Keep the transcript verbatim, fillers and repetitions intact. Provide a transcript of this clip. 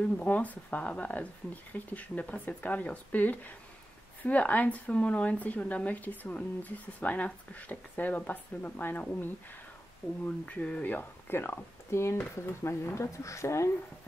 Bronzefarbe, also finde ich richtig schön. Der passt jetzt gar nicht aufs Bild. Für eins fünfundneunzig und da möchte ich so ein süßes Weihnachtsgesteck selber basteln mit meiner Omi. Und äh, ja, genau. Den versuche ich mal hier hinterzustellen.